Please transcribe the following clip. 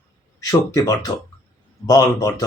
শক্তিবর্ধক, বলবর্ধক।